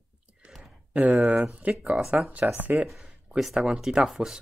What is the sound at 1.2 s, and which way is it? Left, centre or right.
Speech, centre.